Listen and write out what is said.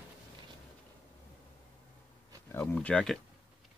Album jacket.